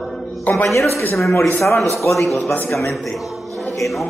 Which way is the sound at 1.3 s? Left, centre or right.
Left.